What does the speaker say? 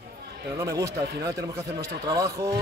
Pero no me gusta, al final tenemos que hacer nuestro trabajo.